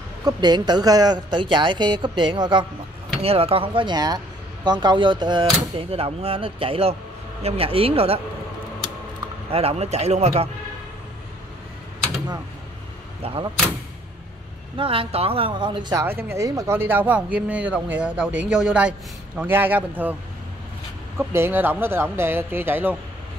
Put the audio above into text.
Cúp điện tự chạy khi cúp điện bà con, nghĩa là bà con không có nhà, con câu vô cúp điện tự động nó chạy luôn, giống nhà yến rồi đó, tự động nó chạy luôn bà con. Đã lắm, nó an toàn mà con đừng sợ. Trong nhà yến mà con đi đâu phải không, ghim đầu điện vô đây, còn ra bình thường, cúp điện tự động nó tự động đề chạy luôn.